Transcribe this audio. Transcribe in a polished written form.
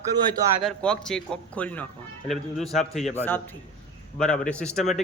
કરવું હોય તો આગળ કોક છે, કોક ખોલી નાખવાનું. એટલે બધું સાફ થઈ જાય પાછું. સાફ થઈ જાય. બરાબર, એ સિસ્ટમેટિક.